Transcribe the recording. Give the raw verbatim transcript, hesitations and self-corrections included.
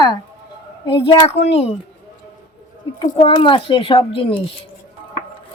এই যে এখনই একটু কম আছে সব জিনিস।